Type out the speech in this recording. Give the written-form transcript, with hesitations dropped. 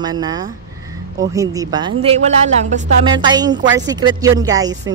Na. O hindi ba? Hindi, wala lang. Basta meron tayong inquire, secret yun, guys.